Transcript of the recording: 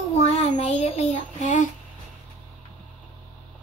Why I made it lead up there.